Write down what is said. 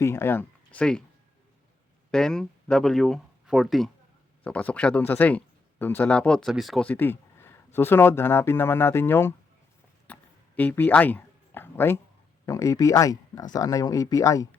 Ayan, say 10W40. So, pasok siya doon sa say, doon sa lapot, sa viscosity. Susunod, hanapin naman natin yung API. Okay? Yung API. Nasaan na yung API?